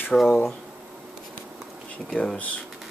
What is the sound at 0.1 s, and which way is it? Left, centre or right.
Speech, centre.